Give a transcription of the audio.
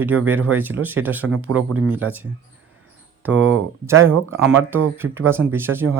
Video বের হয়েছিল সেটার সঙ্গে পুরোপুরি মিল আছে। তো যাই হোক, আমার তো 50% বিশ্বাসই হয়।